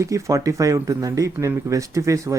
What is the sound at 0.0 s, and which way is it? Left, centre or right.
Speech, right.